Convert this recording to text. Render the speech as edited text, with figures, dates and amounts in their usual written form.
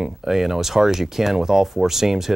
You know, as hard as you can with all four seams.